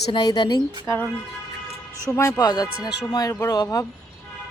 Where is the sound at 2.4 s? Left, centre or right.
Left.